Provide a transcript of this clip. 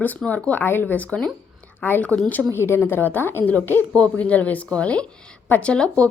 Spoon వరకు oil వేసుకొని oil కొంచెం హీట్ అయిన తర్వాత ఇందులోకి పోపు గింజలు వేసుకోవాలి. పచ్చళ్ళలో పోపు.